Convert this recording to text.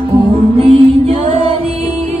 O miña.